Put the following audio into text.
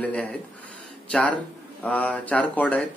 आहेत. चार कॉर्ड आहेत.